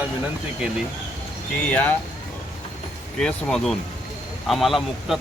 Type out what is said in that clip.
विनंती केली की या केसमधून आम्हाला मुक्त.